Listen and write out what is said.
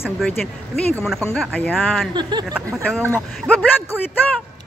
Isang virgin. Tumingin ka muna, pangga. Ayan. Natakbo mo. Iba-vlog ko ito.